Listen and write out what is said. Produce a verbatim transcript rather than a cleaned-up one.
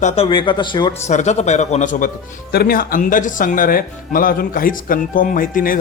तर आता वेगाचा शेवट सर्जाचा पायरा कोणासोबत, तर मी हा अंदाजेच सांगणार आहे. मला अजून काहीच कन्फर्म माहिती नाही.